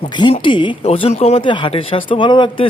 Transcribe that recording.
green tea ওজন কমাতে, হার্টের স্বাস্থ্য ভালো রাখতে,